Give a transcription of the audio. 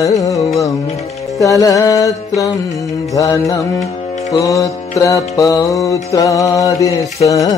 കലത്രം ധനം പുത്രപൗത്രാദി.